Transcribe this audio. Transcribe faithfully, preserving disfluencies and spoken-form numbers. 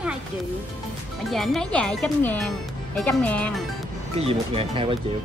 Hai triệu. Bây giờ anh nói vài trăm ngàn, vài trăm ngàn. Cái gì một ngày hai ba triệu?